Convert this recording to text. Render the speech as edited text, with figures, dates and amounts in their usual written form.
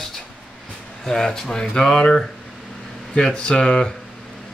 That's my daughter. Gets.